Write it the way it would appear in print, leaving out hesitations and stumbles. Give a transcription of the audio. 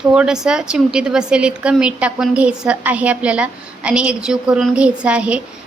थोडंसं चिमटीत बसेल इतकं मीठ टाकून घ्यायचं आहे आपल्याला आणि एकजीव करून घ्यायचं आहे.